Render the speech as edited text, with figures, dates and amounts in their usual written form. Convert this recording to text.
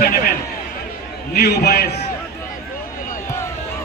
নেবেন new boys.